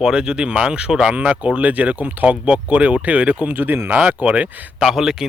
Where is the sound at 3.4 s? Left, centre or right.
Right.